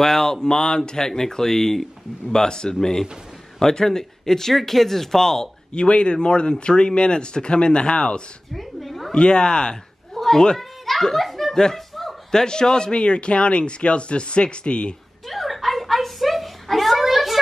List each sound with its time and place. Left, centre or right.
0.0 s speech: centre
2.3 s speech: left
5.7 s a man's voice: left
8.5 s cat: centre
9.1 s a man's voice: left
10.1 s cat: centre
11.1 s a sound: centre
11.5 s speech: centre
11.9 s a sound: centre
12.3 s a man's voice: left
15.2 s a sound: centre